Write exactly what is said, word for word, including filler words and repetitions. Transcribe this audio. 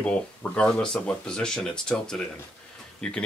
Regardless of what position it's tilted in. You can